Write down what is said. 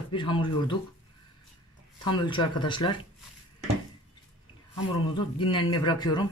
Bir hamur yoğurduk. Tam ölçü arkadaşlar. Hamurumuzu dinlenmeye bırakıyorum.